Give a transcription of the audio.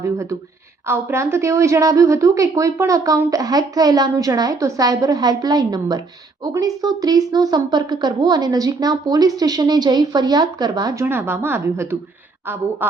આવ્યું હતું. આ ઉપરાંત તેઓએ જણાવ્યું હતું કે કોઈ પણ અકાઉન્ટ હેક થયેલાનું જણાય તો cyber helpline number 1930નો સંપર્ક કરવો અને નજીકના પોલીસ સ્ટેશને જઈ ફરિયાદ કરવા જણાવવામાં આવ્યું હતું. આવો આ.